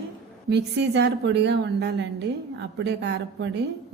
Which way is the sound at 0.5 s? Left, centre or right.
Right.